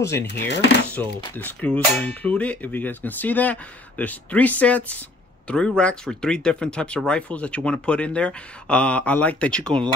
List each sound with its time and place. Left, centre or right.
0.3 s speech: left
1.2 s speech: centre